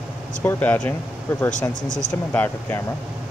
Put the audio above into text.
Sport badging, reverse sensing system and backup camera.